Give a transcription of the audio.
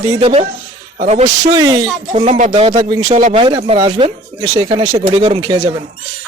দিয়ে দেবো। আর অবশ্যই ফোন নাম্বার দেওয়া থাকবে ইনশাআল্লাহ। বাইরে আপনারা আসবেন, এসে এখানে এসে গড়ি গরম খেয়ে যাবেন।